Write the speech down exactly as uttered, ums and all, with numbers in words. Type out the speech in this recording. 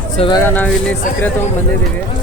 So ಇವಾಗ ನಾವಿಲ್ಲಿ ಸಕ್ಕರೆ ತೊಗೊಂಡ್ ಬಂದಿದ್ದೀವಿ.